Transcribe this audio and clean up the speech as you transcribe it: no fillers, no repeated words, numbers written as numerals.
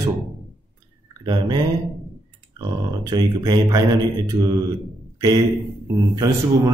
그 다음에 저희 그 binary 변수 부분.